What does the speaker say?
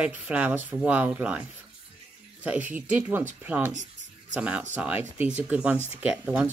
Red flowers for wildlife. So if you did want to plant some outside, these are good ones to get. The ones